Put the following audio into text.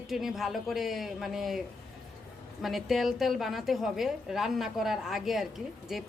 একটু ভালো করে মানে মানে তেল তেল বানাতে হবে রান্না করার আগে আর কি। যে।